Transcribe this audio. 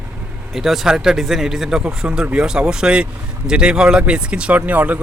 এটা হচ্ছে আরেকটা ডিজাইন, এই ডিজাইনটা খুব সুন্দর ভিউয়ার্স। অবশ্যই যেটাই ভালো লাগবে স্ক্রিনশট নিয়ে অর্ডার।